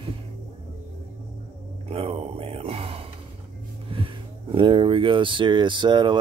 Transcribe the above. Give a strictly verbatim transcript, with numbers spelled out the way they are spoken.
Oh man. There we go, Sirius satellite.